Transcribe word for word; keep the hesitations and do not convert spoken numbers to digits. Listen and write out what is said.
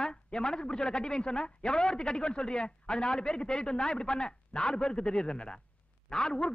என் மனசுக்கு பிடிச்சவள கட்டிவேன்னு சொன்னா எவ்வளவு ஒருத்தி கட்டிக்கோன்னு சொல்றியே, அது நாலு பேருக்கு தெரியட்டும் தான் இப்படி பண்ண. நாலு பேருக்கு தெரியுது என்னடா, நாலு ஊருக்கு.